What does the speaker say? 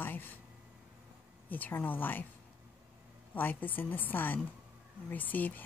Life, eternal life. Life is in the Son. Receive.